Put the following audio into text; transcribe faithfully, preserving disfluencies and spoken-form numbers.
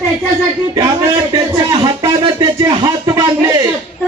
त्याच्यासाठी त्यानं त्याच्या हातानं त्याचे हात बांधले.